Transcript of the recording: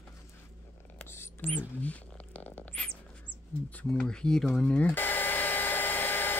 Starting. Need some more heat on there.